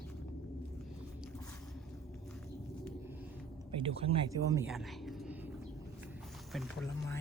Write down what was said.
ไปดูข้างในที่ว่ามีอะไร เป็นผลไม้